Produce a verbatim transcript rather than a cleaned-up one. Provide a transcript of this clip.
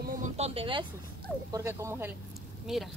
Un montón de veces, porque como se le... Mira.